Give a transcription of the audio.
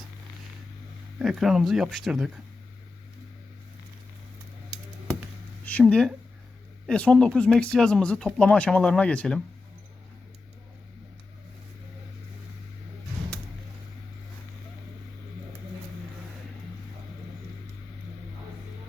Ekranımızı yapıştırdık. Şimdi S19 Max cihazımızı toplama aşamalarına geçelim.